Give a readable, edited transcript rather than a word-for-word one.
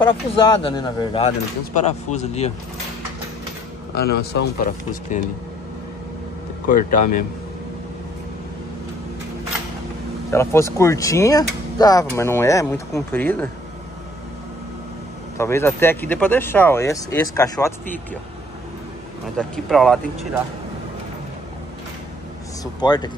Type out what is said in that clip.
Parafusada, né, na verdade, né? Tem uns parafusos ali, ó. Ah, não, é só um parafuso que tem ali. Tem que cortar mesmo. Se ela fosse curtinha, dava, mas não é, é muito comprida. Talvez até aqui dê pra deixar, ó. Esse caixote fique, ó. Mas daqui pra lá tem que tirar. Esse suporte aqui.